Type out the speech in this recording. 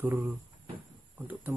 Untuk.